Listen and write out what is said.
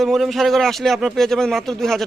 মরিয়ম শাড়ি ঘরে আসলে আপনারা পেয়ে যাবেন মাত্র 2000।